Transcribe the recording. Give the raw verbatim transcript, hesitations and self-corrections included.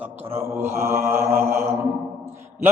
তাকরাউহা।